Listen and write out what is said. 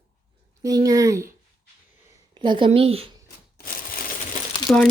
ง่ายๆ แล้วก็มี บอน